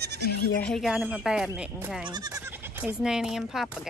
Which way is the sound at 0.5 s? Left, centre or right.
Centre.